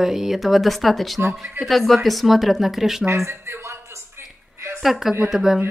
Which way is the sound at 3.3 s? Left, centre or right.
Right.